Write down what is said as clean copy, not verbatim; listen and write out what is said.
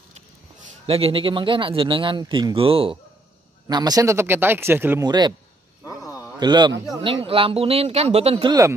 Lah nggih niki mengke nak jenengan dinggo. Nak mesin tetep ketoke isih gelem urip. Heeh. Gelem. Ning lampune kan mboten gelem.